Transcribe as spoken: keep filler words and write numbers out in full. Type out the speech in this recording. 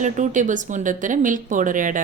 Two table spoon ಹತ್ತಿರ milk powder add.